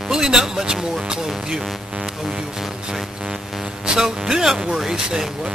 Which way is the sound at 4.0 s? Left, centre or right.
Right.